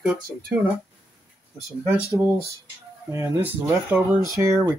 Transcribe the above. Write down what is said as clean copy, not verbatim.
Cooked some tuna with some vegetables, and this is the leftovers here. We